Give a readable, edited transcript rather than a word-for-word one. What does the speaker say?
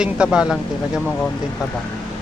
Konting taba lang, te. Lagyan mo konting taba.